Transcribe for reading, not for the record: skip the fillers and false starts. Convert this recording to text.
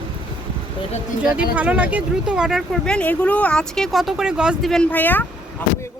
তো এটা তিনটা কালার যদি ভালো লাগে দ্রুত অর্ডার করবেন। এগুলো আজকে কত করে গজ দিবেন ভাইয়া? আপু, এগুলো।